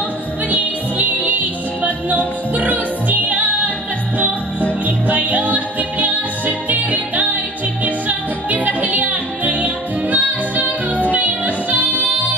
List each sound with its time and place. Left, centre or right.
0.5 s music: right
4.8 s music: right